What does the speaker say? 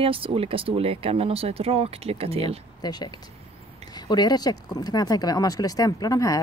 Dels olika storlekar men också ett rakt lycka till. Ja, det är käckt. Och det är rätt käckt, kan jag tänka mig, om man skulle stämpla de här.